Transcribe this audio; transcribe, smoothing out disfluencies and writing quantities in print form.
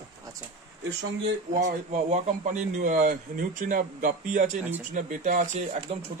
আচ্ছা। এর সঙ্গে ওয়া কোম্পানির নিউট্রিনা গাপ্পি আছে, নিউট্রিনা বেটা আছে, একদম ছোট।